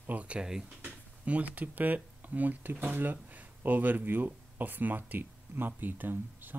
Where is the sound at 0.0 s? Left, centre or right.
Right.